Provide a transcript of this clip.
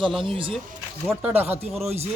জ্বালানি হয়েছে, ঘরটা ডাকাতি করা হয়েছে।